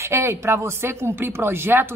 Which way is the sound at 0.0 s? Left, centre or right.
Right.